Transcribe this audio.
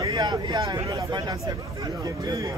Il y a la bande.